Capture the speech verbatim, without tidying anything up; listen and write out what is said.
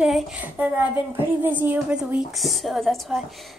And I've been pretty busy over the weeks, so that's why.